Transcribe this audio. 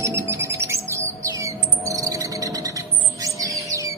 (no speech)